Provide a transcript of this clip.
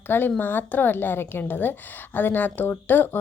തക്കാളി മാത്രമല്ല അരയ്ക്കേണ്ടത്, അതിനകത്തോട്ട്.